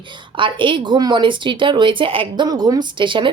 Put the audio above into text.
আর এই ঘুম মনেস্ট্রিটা রয়েছে একদম ঘুম স্টেশনের।